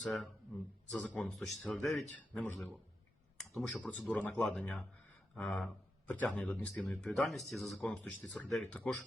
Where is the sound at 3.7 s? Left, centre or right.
Centre.